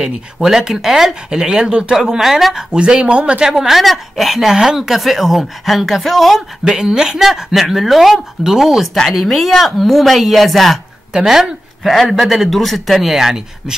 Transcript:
تاني، ولكن قال العيال دول تعبوا معانا، وزي ما هم تعبوا معانا إحنا هنكافئهم بان إحنا نعمل لهم دروس تعليمية مميزة. تمام؟ فقال بدل الدروس التانية يعني مش.